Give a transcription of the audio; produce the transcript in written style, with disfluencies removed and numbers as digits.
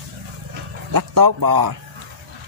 Lactose bò.